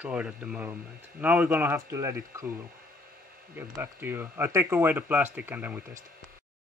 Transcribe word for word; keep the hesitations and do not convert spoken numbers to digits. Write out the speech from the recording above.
Destroyed at the moment. Now we're gonna have to let it cool. Get back to you. I take away the plastic and then we test it.